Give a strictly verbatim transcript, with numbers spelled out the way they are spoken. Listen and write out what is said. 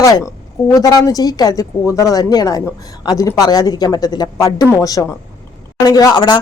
കൂതറ എന്ന് വെച്ചാൽ ഈ കാര്യത്തിൽ കൂതറ തന്നെയാണ് അനു. അതിന് പറയാതിരിക്കാൻ പറ്റത്തില്ല, പട് മോശമാണ്. ആണെങ്കിൽ അവിടെ.